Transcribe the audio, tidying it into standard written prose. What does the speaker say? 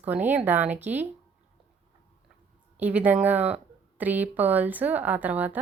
కొని దానికి ఈ విధంగా 3 పర్ల్స్, ఆ తర్వాత.